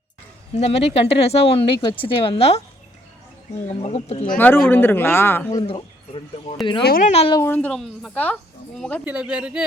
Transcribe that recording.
இந்த மாதிரி கண்டினியூஸாக 1 வீக் வச்சுட்டே வந்தால் உங்கள் முகத்தில் மறு உளுந்துருங்களா? உளுந்துரும். எவ்வளோ நல்லா உளுந்துரும் அக்கா? உங்கள் முகத்தில பேருக்கு.